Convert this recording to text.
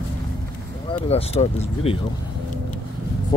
Why did I start this video?